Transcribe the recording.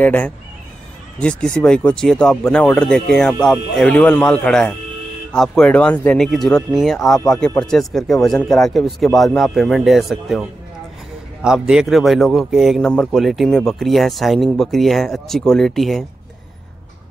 है। जिस किसी भाई को चाहिए तो आप बना ऑर्डर देके यहाँ आप अवेलेबल माल खड़ा है, आपको एडवांस देने की ज़रूरत नहीं है। आप आके परचेज़ करके वज़न करा के उसके बाद में आप पेमेंट दे सकते हो। आप देख रहे हो भाई लोगों के एक नंबर क्वालिटी में बकरी है, शाइनिंग बकरी है, अच्छी क्वालिटी है।